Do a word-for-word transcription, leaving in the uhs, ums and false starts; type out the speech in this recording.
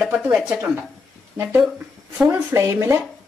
അടുപ്പത്ത് വെച്ചിട്ടുണ്ട്. എന്നിട്ട് ഫുൾ ഫ്ലെയിമിൽ.